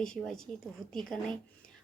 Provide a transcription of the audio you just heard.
शिवायची तर होती का नाही.